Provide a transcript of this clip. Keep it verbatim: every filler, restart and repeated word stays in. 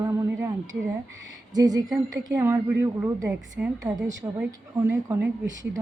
খালামণিরা, আন্টিরা, যে যেখান থেকে আমার ভিডিওগুলো দেখছেন তাদের সবাইকে অনেক অনেক বেশি।